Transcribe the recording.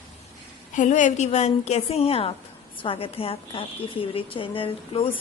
Hello everyone, कैसे हैं आप? स्वागत है आपका आपके favourite channel close.